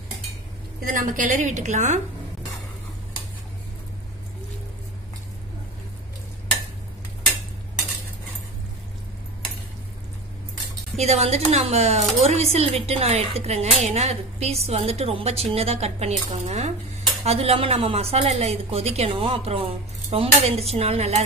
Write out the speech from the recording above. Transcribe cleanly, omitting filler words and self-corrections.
இதை நம்ம கிளறி விட்டுக்கலாம். இதை வந்துட்டு நம்ம ஒரு விசில் விட்டு நான் எடுத்துக்கிறேங்க. ஏன்னா பீஸ் வந்துட்டு ரொம்ப சின்னதாக கட் பண்ணியிருக்கோங்க. அதுவும் இல்லாமல் நம்ம மசாலா இல்லை, இது கொதிக்கணும். அப்புறம் ரொம்ப வெந்துச்சுனாலும் நல்லா.